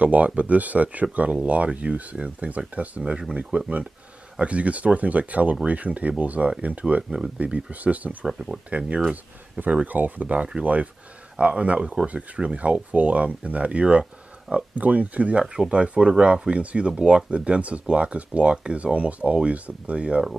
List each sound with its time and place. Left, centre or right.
0.0 s speech: right
3.0 s speech: centre
15.4 s speech: centre
15.7 s speech: right